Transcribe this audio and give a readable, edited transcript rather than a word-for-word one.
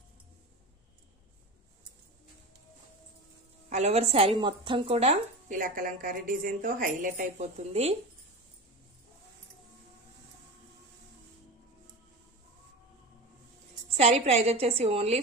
All over sari మొత్తం కూడా ఇలా కలంకారీ డిజైన్తో హైలైట్ అయిపోతుంది. శారీ ప్రైస్ వచ్చేసి ఓన్లీ